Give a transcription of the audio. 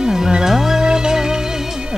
La la.